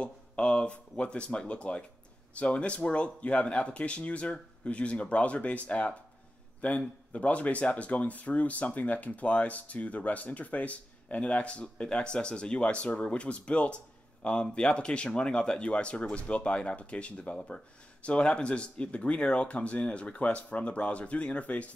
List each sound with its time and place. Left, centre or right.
0.0 s speech: left